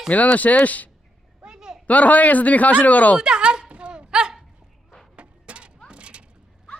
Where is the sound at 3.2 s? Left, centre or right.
Centre.